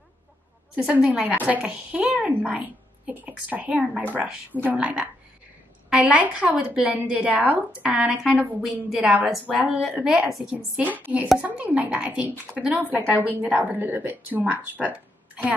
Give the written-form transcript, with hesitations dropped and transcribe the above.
So something like that. It's like a hair in my, like extra hair in my brush. We don't like that. I like how it blended out, and I kind of winged it out as well a little bit, as you can see. Okay, so something like that, I think. I don't know if like I winged it out a little bit too much, but I think